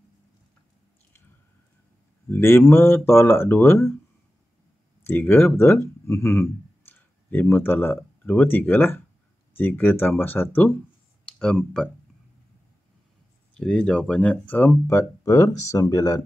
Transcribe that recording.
5 tolak 2, 3, betul? 5 tolak 2, 3 lah. 3 tambah 1, 4. Jadi jawapannya 4/9.